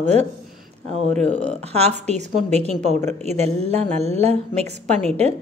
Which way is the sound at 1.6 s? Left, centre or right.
Right.